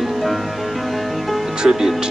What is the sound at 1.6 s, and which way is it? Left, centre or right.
Speech, centre.